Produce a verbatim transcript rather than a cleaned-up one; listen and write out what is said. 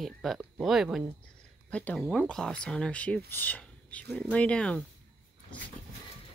But boy, when I put the warm cloths on her, she, she wouldn't lay down. Let's see.